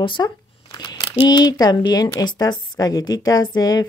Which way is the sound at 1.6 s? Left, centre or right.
Left.